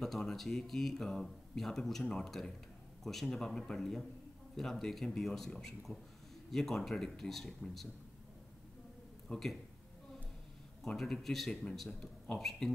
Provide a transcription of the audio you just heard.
पता होना चाहिए कि यहाँ पे पूछा not correct question, जब आपने पढ़ लिया फिर आप देखें बी और सी ऑप्शन को, ये कॉन्ट्राडिक्टरी स्टेटमेंट्स है। Okay, contradictory statements है, तो ऑप्शन इन।